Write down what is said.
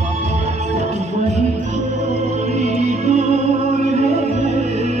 वही थोड़ी दूर है।